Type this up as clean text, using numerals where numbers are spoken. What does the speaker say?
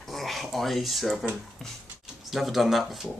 I7. It's never done that before.